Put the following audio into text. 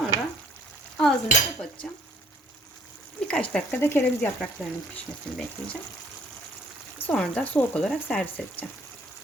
Sonra ağzını kapatacağım. Birkaç dakikada kereviz yapraklarının pişmesini bekleyeceğim. Sonra da soğuk olarak servis edeceğim.